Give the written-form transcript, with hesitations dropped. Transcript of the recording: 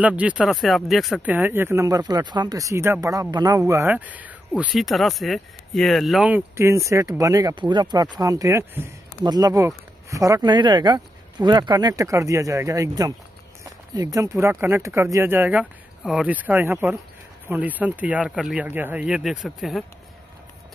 मतलब जिस तरह से आप देख सकते हैं एक नंबर प्लेटफॉर्म पे सीधा बड़ा बना हुआ है, उसी तरह से ये long tin set बनेगा पूरा प्लेटफॉर्म पे। मतलब फ़र्क नहीं रहेगा, पूरा कनेक्ट कर दिया जाएगा, एकदम एकदम पूरा कनेक्ट कर दिया जाएगा। और इसका यहाँ पर फाउंडेशन तैयार कर लिया गया है, ये देख सकते हैं।